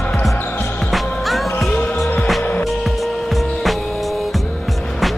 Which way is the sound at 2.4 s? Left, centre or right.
Left.